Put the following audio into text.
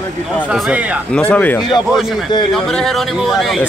No sabía. ¿No sabía? Mi nombre es Jerónimo Bonilla.